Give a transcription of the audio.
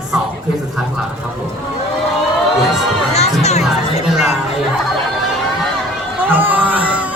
สองเพลงสุดท้ายของเรานะครับผม Yes. ไม่เป็นไรไม่เป็นไร ครับก็